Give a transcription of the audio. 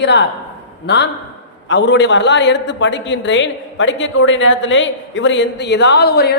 நான் அவருடைய வரலாறு எடுத்து படிக்கின்றேன். படிக்கக்கூடிய நேரத்திலே இவர் ஏதாவது ஒரு